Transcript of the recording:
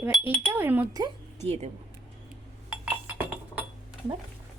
এবার এইটাও এর মধ্যে দিয়ে দেব। এবার।